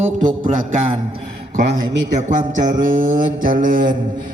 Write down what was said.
ทุกประการ ขอให้มีแต่ความเจริญเจริญ